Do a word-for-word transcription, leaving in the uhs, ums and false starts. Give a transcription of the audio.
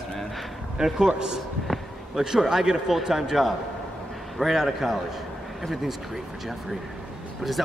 Man. And of course, like sure, I get a full-time job right out of college. Everything's great for Jeffrey. But is that